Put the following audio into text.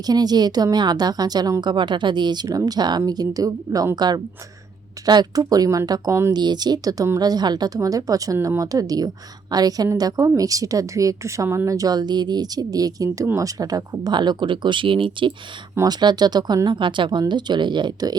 এখানে যেহেতু আমি আদা কাঁচা লঙ্কা বাটাটা দিয়েছিলাম, আমি কিন্তু লঙ্কারটা একটু পরিমাণটা কম দিয়েছি, তো তোমরা ঝালটা তোমাদের পছন্দ মতো দিও। আর এখানে দেখো মিক্সিটা ধুয়ে একটু সামান্য জল দিয়ে দিয়েছি, দিয়ে কিন্তু মশলাটা খুব ভালো করে কষিয়ে নিচ্ছি, মশলার যতক্ষণ না কাঁচা গন্ধ চলে যায়। তো।